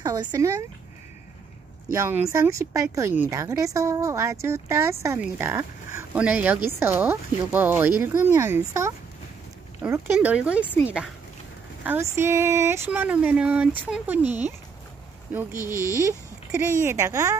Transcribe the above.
하우스는 영상 18도입니다. 그래서 아주 따스합니다. 오늘 여기서 이거 읽으면서 이렇게 놀고 있습니다. 하우스에 심어 놓으면은 충분히 여기 트레이에다가.